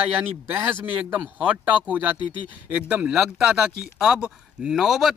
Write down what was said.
यानी बहस में एकदम हॉट टॉक हो जाती थी, एकदम लगता था कि अब नौबत।